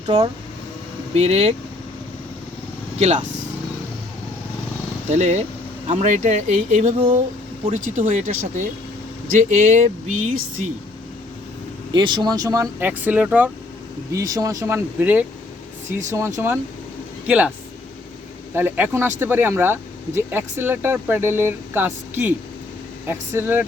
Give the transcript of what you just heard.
Brake, clutch. তাহলে আমরা এটা এইভাবেও পরিচিত হই এটার সাথে যে ABC, এ সমান সমান অ্যাক্সেলেটর, বি সমান সমান ব্রেক, সি সমান সমান ক্লাচ। তাহলে এখন আসতে পারি আমরা যে অ্যাক্সেলেটর প্যাডেলের কাজ কি। অ্যাক্সেলেটর।